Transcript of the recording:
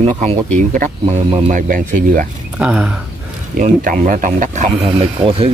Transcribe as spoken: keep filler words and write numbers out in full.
Nó không có chịu cái đất mà mà mà bàn xe dừa. À. Nó trồng nó trồng đất không thôi, mày coi thử.